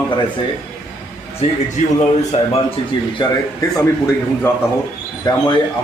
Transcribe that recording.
करायचे जे जी उलावळे साहेबांचे जे विचार आहेत तेच आम्ही पुढे घेऊन जात आहोत. त्यामुळे.